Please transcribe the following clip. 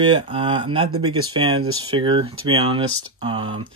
I'm not the biggest fan of this figure, to be honest.